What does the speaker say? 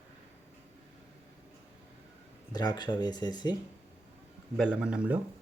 ద్రాక్ష వేసేసి బెల్లమన్నంలో.